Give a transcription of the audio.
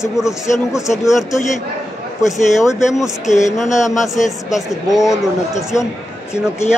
Seguro Social, un gusto saludarte. Oye, pues hoy vemos que no nada más es básquetbol o natación, sino que ya